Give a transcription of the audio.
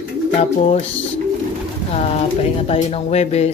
Tapos, pahinga tayo ng Huwebes.